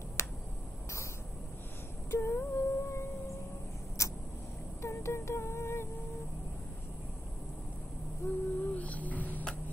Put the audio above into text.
Dun, dun, dun.